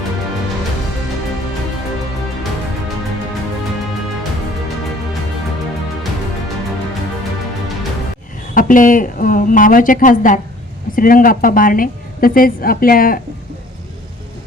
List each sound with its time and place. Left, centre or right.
8.5 s a woman's voice: left